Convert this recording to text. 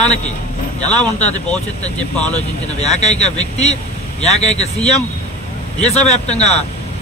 ఎలా ఉంటుంది భవిష్యత్తు అని చెప్పి ఆలోచించిన ఏకైక వ్యక్తి, ఏకైక సీఎం దేశవ్యాప్తంగా.